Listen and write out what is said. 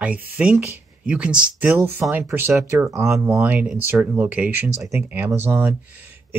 I think you can still find Perceptor online in certain locations. I think Amazon